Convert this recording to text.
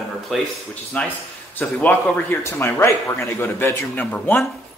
Replaced, which is nice. So if we walk over here to my right, we're going to go to bedroom number 1.